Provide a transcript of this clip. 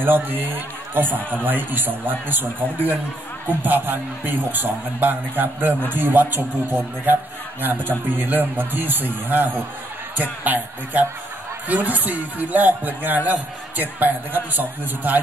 รอบนี้ก็ฝากกันไว้อีก2วัดในส่วนของเดือนกุมภาพันธ์ปี 62 กันบ้างนะครับเริ่มกันที่วัดชมพูพลนะครับงานประจำปีเริ่มวันที่ 4 5 6 7 8 นะครับคือวันที่ 4 คืนแรกเปิดงานแล้ว 7 8 นะครับอีก2คืนสุดท้าย